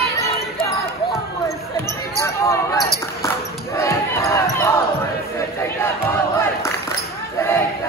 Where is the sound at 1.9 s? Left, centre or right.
Centre.